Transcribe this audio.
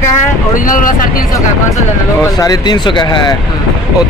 का है ओरिजिनल वाला 350 का, कौन सा लेना? और 350 का है। और।